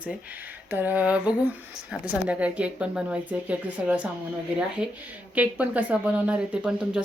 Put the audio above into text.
तर बघू आता संध्याकाळी केक पण बनवायचे आहे. केकचं सगळं सामान वगैरे आहे. केक पण कसा बनवणार आहे ते पण तुमच्या.